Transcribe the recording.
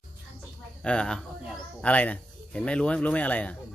เออเอาอะไรนะเห็นไหมรู้ไหมรู้ไหมอะไรนะ